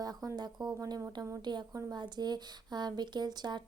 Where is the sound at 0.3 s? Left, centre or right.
Right.